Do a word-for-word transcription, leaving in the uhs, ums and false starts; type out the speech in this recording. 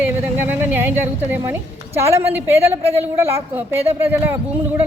ఏ విధంగానైనా న్యాయం జరుగుతుందేమో అని. చాలామంది పేదల ప్రజలు కూడా లాక్కు పేద ప్రజల భూములు కూడా.